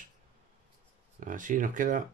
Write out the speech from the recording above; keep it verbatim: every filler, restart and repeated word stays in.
Así nos queda.